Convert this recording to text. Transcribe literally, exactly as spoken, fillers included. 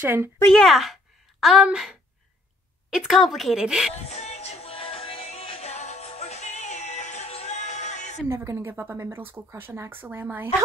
But yeah, um, it's complicated. I'm never gonna give up on my middle school crush on Axel, am I?